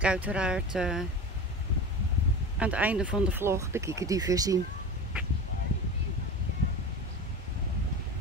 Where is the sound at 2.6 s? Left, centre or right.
Centre.